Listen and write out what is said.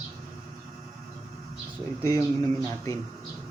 So ito yung inumin natin.